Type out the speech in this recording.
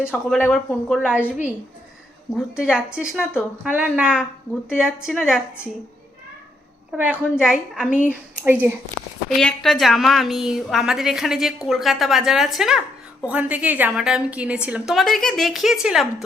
সকালবেলা একবার ফোন করলো, আসবি ঘুরতে যাচ্ছিস না তো? বললাম না ঘুরতে যাচ্ছি না, যাচ্ছি। তবে এখন যাই আমি। এই যে এই একটা জামা আমি আমাদের এখানে যে কলকাতা বাজার আছে না, ওখান থেকে এই জামাটা আমি কিনেছিলাম, তোমাদেরকে দেখিয়েছিলাম তো।